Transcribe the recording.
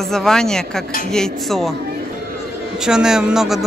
Образование как яйцо. Ученые много